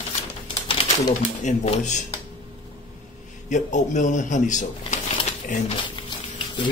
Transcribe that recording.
Pull up my invoice. Yep, oatmeal and honey soap. And the